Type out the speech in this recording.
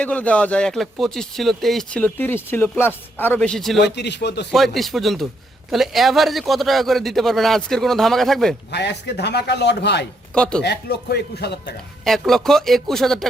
এগুলো দেওয়া যায় 1,25,000 ছিল, 23 ছিল, 30 ছিল, প্লাস আরো বেশি ছিল, 35 পর্যন্ত ছিল। 35 পর্যন্ত। তাহলে এভারেজে কত টাকা করে দিতে পারবেন? আজকের কোনো ধামাকা থাকবে? ভাই আজকে ধামাকা লট ভাই। কত? 1,21,000 টাকা। 1,21,000 টাকা।